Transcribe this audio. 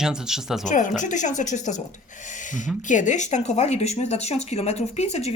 3300 zł. Przepraszam, tak. 3300 zł. Kiedyś tankowalibyśmy na 1000 km.